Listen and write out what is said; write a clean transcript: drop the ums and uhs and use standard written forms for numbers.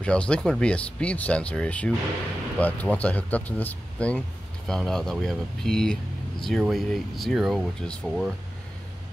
Which I was thinking would be a speed sensor issue, but once I hooked up to this thing, found out that we have a P0880, which is for